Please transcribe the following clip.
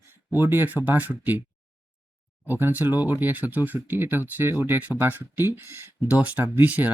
ওডি 162, ওখানে ছিল ওডি 164, এটা হচ্ছে ওডি 162, 10টা 20-এ।